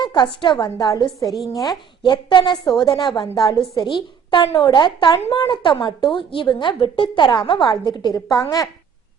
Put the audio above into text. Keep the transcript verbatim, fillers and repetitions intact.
கஷ்டம் வந்தாலும் சரிங்க, எத்தனை சோதனை வந்தாலும் சரி, தன்னோட தன்மானத்தை மட்டும் இவங்க விட்டு தராம வாழ்ந்துகிட்டு இருப்பாங்க.